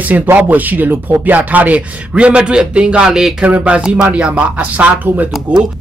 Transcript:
စင်သွားပွဲရှိတယ်လို့ဖော်ပြထားတယ်။ Real Madrid အသင်းကလည်း Karim Benzema နေရာမှာအစားထိုးမဲ့သူကို